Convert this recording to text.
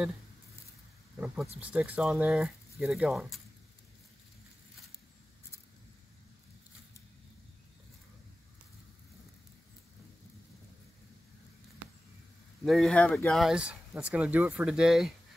Gonna put some sticks on there, get it going. And there you have it, guys. That's gonna do it for today.